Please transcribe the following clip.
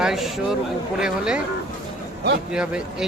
250-র উপরে হলে বিক্রি হবে। এই।